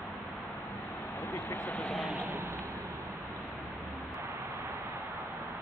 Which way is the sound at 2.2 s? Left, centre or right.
Right.